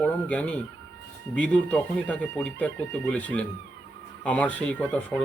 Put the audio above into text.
পরম জ্ঞানী বিদুর তখনই তাকে পরিত্যাগ করতে বলেছিলেন। আমার সেই কথা স্মরণ।